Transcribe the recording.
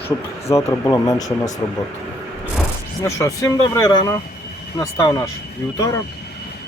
Щоб завтра було менше у нас роботи. Ну що, всім добрий ранок. Настав наш вівторок.